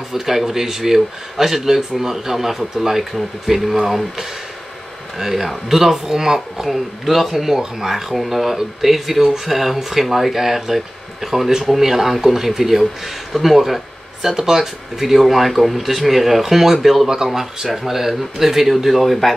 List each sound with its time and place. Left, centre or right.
0.1 s speech: centre
5.2 s speech: centre
6.7 s speech: centre
7.2 s speech: centre